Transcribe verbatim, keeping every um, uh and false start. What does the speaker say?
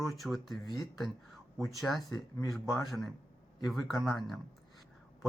Скорочувати відстань у часі між бажаним і виконанням.